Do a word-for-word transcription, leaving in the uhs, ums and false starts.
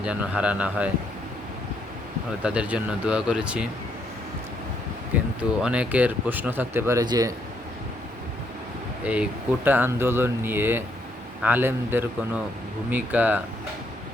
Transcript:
যেন হারা না হয়, তাদের জন্য দোয়া করেছি। কিন্তু অনেকের প্রশ্ন থাকতে পারে যে এই কোটা আন্দোলন নিয়ে আলেমদের কোনো ভূমিকা।